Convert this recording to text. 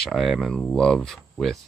I am in love with.